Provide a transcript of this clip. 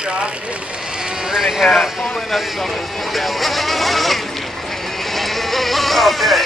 We're gonna have. Okay.